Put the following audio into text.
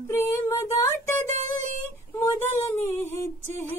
ಪ್ರೇಮದಾಟದಲ್ಲಿ ಮೊದಲನೇ ಹೆಜ್ಜೆ.